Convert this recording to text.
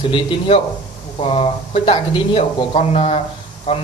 Xử lý tín hiệu, khuếch đại cái tín hiệu của con.